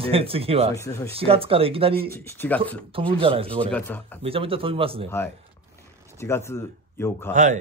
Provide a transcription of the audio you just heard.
次は4月からいきなり 7月飛ぶんじゃないですか、これ。 7月。めちゃめちゃ飛びますね。はい。7月8日。はい。